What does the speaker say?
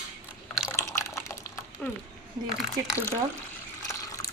দিয়ে দিচ্ছি একটু জল।